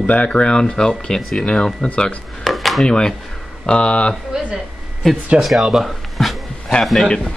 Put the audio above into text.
Background. Oh, can't see it now. That sucks. Anyway. Who is it? It's Jessica Alba. Half naked.